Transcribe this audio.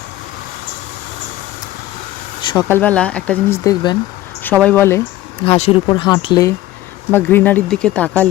সকালবেলা একটা জিনিস দেখবেন, সবাই বলে ঘাসের উপর হাঁটলে বা গ্রিনারির দিকে তাকালে।